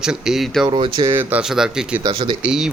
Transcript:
এইটাও রয়েছে, তার সাথে আর কি কি, তার সাথে এই।